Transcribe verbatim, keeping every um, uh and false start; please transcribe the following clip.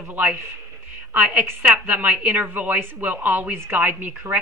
Life. I accept that my inner voice will always guide me correctly.